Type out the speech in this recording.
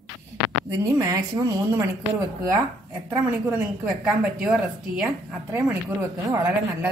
ഇതിനി മാക്സിമം 3 മണിക്കൂർ വെക്കുക. എത്ര മണിക്കൂർ നിങ്ങൾക്ക് വെക്കാൻ പറ്റുമോ റെസ്റ്റ് ചെയ്യാൻ, അത്രയും മണിക്കൂർ വെക്കുന്നത് വളരെ നല്ലതാണ്.